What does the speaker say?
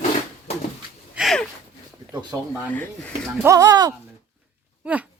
กระจกสองบานนี้หลัง โอ้โอ้ บานเลย ว้า